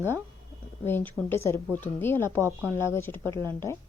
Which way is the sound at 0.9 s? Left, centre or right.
Centre.